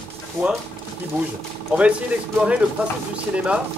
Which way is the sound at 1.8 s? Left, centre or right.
Right.